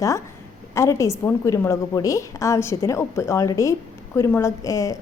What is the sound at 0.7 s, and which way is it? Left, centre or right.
A woman's voice, centre.